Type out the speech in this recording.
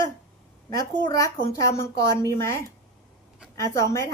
นะคู่รักของชาวมังกรมีไหม สองไม้